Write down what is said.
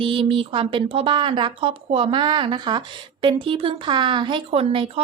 มีความเป็นพ่อบ้านรักครอบครัวมากนะคะ เป็นที่พึ่งพาให้คนในครอบ